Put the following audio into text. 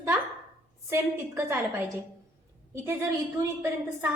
Same तितकंच आलं पाहिजे. इथे जर इथून इथपर्यंत 6.